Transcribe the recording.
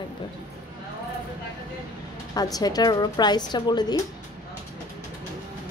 আচ্ছা, এটার প্রাইসটা বলে দিই।